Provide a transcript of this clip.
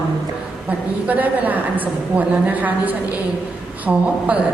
วันนี้ก็ได้เวลาอันสมควรแล้วนะคะดิฉันเองขอเปิด